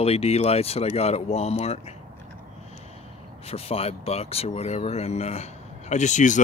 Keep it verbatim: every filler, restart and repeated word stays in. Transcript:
L E D lights that I got at Walmart for five bucks or whatever, and uh, I just use those.